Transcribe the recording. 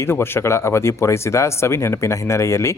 ವರ್ಷಗಳ ಅವಧಿ ಪೂರೈಸಿದ ಸವಿ ನೆನಪಿನ ಹಿನ್ನೆಲೆಯಲ್ಲಿ.